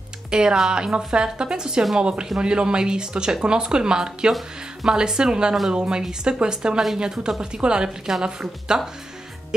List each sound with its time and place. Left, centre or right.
0.3 s speech: centre